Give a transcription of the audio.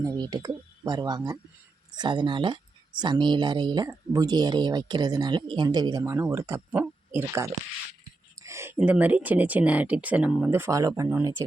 வீட்டுக்கு வருவாங்க. ஸோ அதனால் சமையல் அறையில் பூஜை அறையை வைக்கிறதுனால எந்த விதமான ஒரு தப்பும் இருக்காது. இந்த மாதிரி சின்ன சின்ன டிப்ஸை நம்ம வந்து ஃபாலோ பண்ணோன்னு வச்சு.